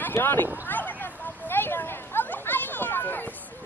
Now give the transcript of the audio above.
Johnny.